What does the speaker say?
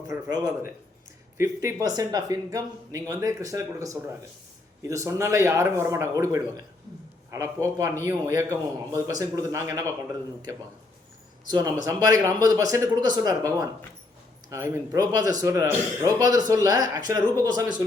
பிரபுபாதர் 50% of income நீங்கள் வந்து கிருஷ்ணருக்கு கொடுக்க சொல்கிறாங்க. இது சொன்னாலே யாருமே வரமாட்டாங்க, ஓடி போயிடுவாங்க. அட போப்பா, நீயும் இயக்கமும் 50% கொடுத்து நாங்கள் என்னப்பா பண்ணுறதுன்னு கேட்பாங்க. ஸோ நம்ம சம்பாதிக்கிற 50% கொடுக்க சொல்கிறார் பகவான். ஐ மீன் பிரபுபாதர் சொல்கிறார். பிரபுபாதர் சொல்ல, ஆக்சுவலாக ரூப கோஸ்வாமி.